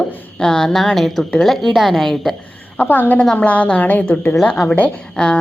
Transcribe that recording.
നാണയത്തുട്ടുകൾ ഇടാനായിട്ട്. അപ്പോൾ അങ്ങനെ നമ്മൾ ആ നാണയത്തുട്ടുകൾ അവിടെ